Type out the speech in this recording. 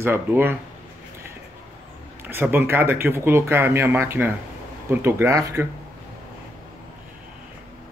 Essa bancada aqui eu vou colocar a minha máquina pantográfica.